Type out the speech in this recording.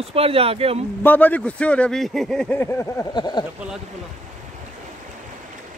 उस पर जाके हम बाबा जी गुस्से हो रहे अभी। चप्पल।